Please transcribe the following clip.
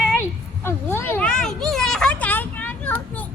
เออ ได้นี่ไงเข้าใจการ